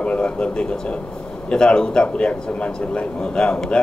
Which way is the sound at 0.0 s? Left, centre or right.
Left.